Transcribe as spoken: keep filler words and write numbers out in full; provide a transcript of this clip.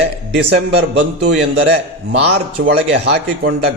December ಬಂತು ಎಂದರೆ March ಒಳಗೆ ಹಾಕಿಕೊಂಡ.